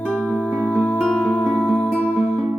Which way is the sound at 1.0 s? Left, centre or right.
Centre.